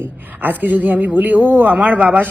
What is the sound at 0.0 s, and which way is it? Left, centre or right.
A woman's voice, right.